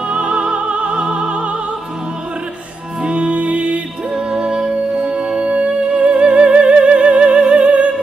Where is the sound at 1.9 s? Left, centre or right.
Right.